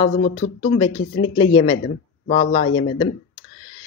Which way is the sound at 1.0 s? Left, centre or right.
Left.